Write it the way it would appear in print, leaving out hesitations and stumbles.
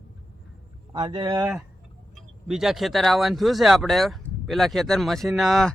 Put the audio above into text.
આજે બીજા ખેતર આવવાનું થયું છે આપણે. પેલા ખેતર મશીન.